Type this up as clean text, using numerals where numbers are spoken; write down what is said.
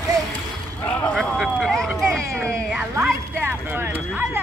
Hey, I like that one.